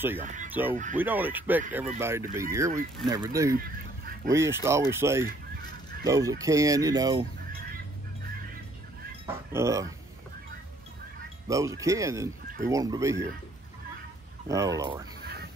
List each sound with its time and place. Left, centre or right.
0.2 s speech: right
0.5 s speech: centre
5.2 s goose: centre
6.0 s speech: centre
9.2 s speech: centre
11.4 s speech: centre
14.5 s speech: centre